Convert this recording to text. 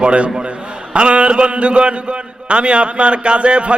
পড়েন। আমার বন্ধুগণ, আমি আপনার কাজে।